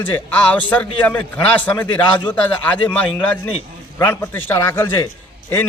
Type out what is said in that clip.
છે. આ અવસરની અમે ઘણા સમયથી રાહ જોતા હતા. આજે મા હિંગળાજની પ્રાણ પ્રતિષ્ઠા રાખેલ છે. એ.